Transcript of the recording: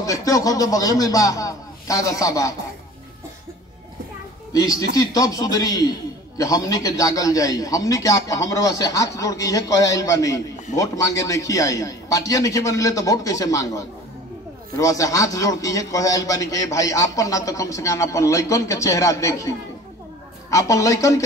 देखते हो खूब बगल में बा का दशा बा। स्थिति तब सुधरी कि हमनी के जागल जाई। हमनी के आप हमरवा से हाथ जोड़ के यह कहे आइल बानी, वोट मांगे नहीं आई, पार्टिया नहीं बनले तो वोट कैसे मांगल। रवा से हाथ जोड़ के यह कहे आइल बानी कि भाई आपन ना तो कम से कम अपन लइकन के चेहरा देखी, अपन लइकन के।